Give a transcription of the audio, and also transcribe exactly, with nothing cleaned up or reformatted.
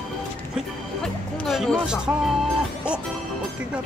はい、はい、来ました。お、お手紙。